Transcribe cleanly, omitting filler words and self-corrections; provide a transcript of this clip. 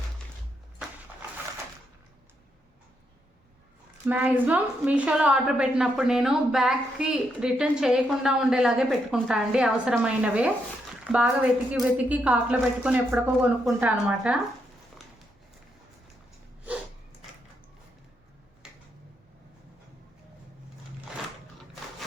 Maximum మీషోలో order పెట్టినప్పుడు నేను బ్యాక్కి రిటర్న్ చేయకుండా ఉండేలాగే పెట్టుకుంటా అండి. అవసరమైనవే బాగా వెతికి వెతికి కార్ట్లో పెట్టుకొని ఎప్పటికో కొనుక్కుంటా అనమాట.